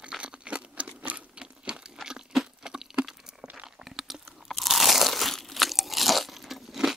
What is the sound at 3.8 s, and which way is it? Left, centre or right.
Crunch, centre.